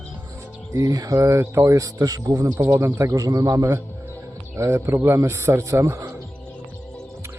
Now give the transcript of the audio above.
I to jest też głównym powodem tego, że my mamy problemy z sercem.